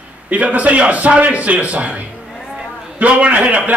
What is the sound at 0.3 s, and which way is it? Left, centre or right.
A man's voice, right.